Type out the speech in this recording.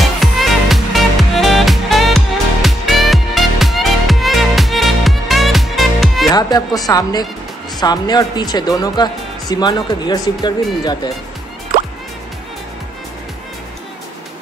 यहाँ पे आपको सामने और पीछे दोनों का शिमानो का गियर शिफ्टर भी मिल जाता है।